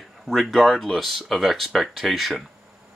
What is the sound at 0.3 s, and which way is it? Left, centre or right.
Speech, centre.